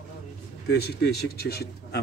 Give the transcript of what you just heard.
Değişik değişik çeşit.